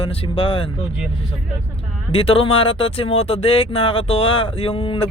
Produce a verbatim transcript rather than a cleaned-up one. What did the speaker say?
Ng simbahan. Ito, Genesis of Life. Dito rumaratot si Motodeck, nakakatuwa. Yung nag